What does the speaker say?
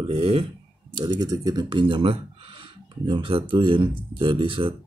Boleh. Jadi kita kena pinjam lah. Pinjam satu yang jadi satu.